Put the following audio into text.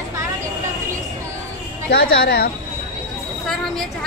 12 दिन तक लिस्ट। क्या चाह रहे हैं आप? सर, हम ये चाह